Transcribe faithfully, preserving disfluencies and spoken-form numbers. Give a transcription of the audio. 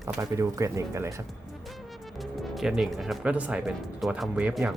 ต่อไปไปดูเกรดหนึ่งกันเลยครับ เกรดหนึ่งนะครับก็จะใส่เป็นตัวทำ wave อย่าง